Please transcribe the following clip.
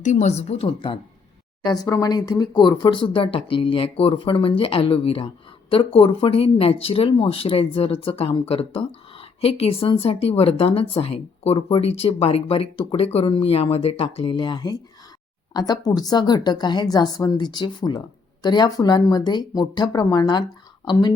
ती मजबूत होतात. त्याचप्रमाणे इथे मी कोरफडसुद्धा टाकलेली आहे. कोरफड म्हणजे ॲलोवेरा. तर कोरफड हे नॅचरल मॉइश्चरायझरचं काम करतं. हे केसांसाठी वरदानच आहे. कोरफडीचे बारीक बारीक तुकडे करून मी यामध्ये टाकलेले आहे. आता पुढचा घटक आहे जास्वंदीचे फुलं. तर या फुलांमध्ये मोठ्या प्रमाणात.